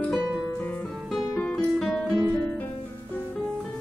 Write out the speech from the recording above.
(no speech)